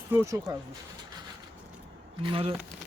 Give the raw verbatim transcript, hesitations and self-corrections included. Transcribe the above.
Stoğu çok azdır. Bunları.